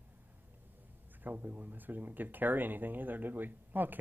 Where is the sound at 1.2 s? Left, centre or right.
Right.